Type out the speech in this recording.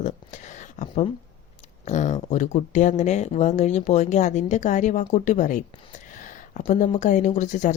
അപ്പം ഒരു കുട്ടി അങ്ങനെ വിവാഹം കഴിഞ്ഞ് പോയെങ്കിൽ അതിന്റെ കാര്യം ആ കുട്ടി പറയും. അപ്പം നമുക്കതിനെക്കുറിച്ച് ചർച്ച.